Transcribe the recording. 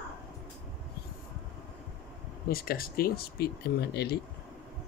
Ni KastKing Speed Demon Elite.